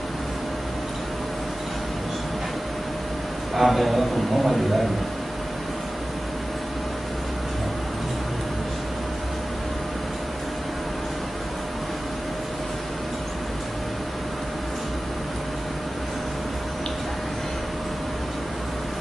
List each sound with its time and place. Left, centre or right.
3.5 s a man's voice: centre